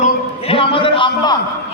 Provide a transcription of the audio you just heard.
হে আমাদের আব্বা।